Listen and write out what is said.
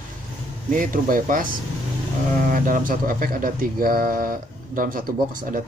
Ini true bypass. Dalam satu efek ada tiga, dalam satu box ada.